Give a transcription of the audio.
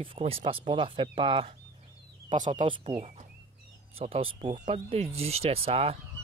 Ficou um espaço bom da fé para soltar os porcos. Soltar os porcos para desestressar.